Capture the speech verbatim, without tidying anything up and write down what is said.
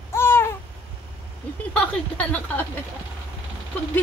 Nakita ng camera. Pag